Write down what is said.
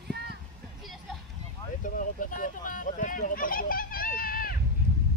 Allez Thomas, replace-toi, replace-toi, replace-toi.